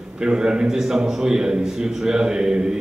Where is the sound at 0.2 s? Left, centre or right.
Right.